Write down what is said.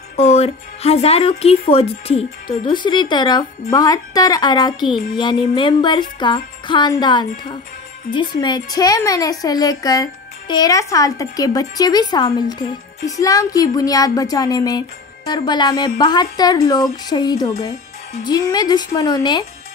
और हज़ारों की फ़ौज थी, तो दूसरी तरफ 72 अराकीन यानी मेंबर्स का ख़ानदान था, जिसमें 6 महीने से लेकर 13 साल तक के बच्चे भी शामिल थे। इस्लाम की बुनियाद बचाने में करबला में 72 लोग शहीद हो गए, जिनमें दुश्मनों ने।